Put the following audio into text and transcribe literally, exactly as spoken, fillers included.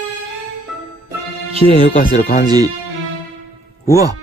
綺麗に浮かしてる感じ。うわ。